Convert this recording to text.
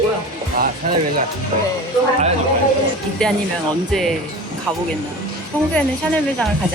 아, 샤넬 매장. 네. 가야죠. 이때 아니면 언제 가보겠나. 평소에는 샤넬 매장을 가지.